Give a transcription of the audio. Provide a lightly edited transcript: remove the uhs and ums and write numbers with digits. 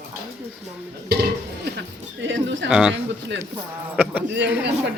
ఏం చూసాను, ఏం గుర్తులేదు. దేవుడు కనపడ్డాడు.